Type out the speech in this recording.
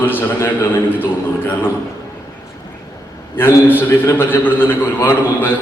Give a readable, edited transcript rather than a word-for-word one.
ഒരു ചടങ്ങായിട്ടാണ് എനിക്ക് തോന്നുന്നത്. കാരണം ഞാൻ ഷെരീഫിനെ പരിചയപ്പെടുന്നതിനൊക്കെ ഒരുപാട് മുമ്പ്